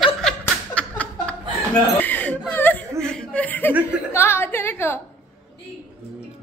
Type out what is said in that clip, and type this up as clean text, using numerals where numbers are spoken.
କହ, ଆଉଥରେ କହ।